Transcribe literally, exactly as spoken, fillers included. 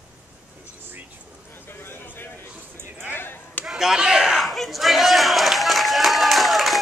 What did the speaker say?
There's the reach for those guys just to get in. Got it.